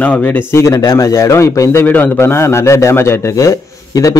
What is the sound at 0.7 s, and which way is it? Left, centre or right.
A man's voice, left.